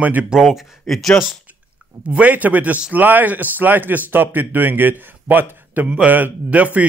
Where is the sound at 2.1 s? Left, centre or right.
Right.